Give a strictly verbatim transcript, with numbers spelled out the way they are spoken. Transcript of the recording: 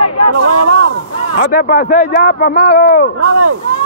Se lo voy a llevar. No te pases ya, pasmado.